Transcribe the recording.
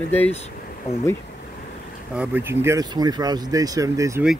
Days only. But you can get us 24 hours a day, 7 days a week.